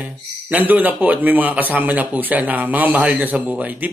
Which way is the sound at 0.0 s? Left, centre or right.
Right.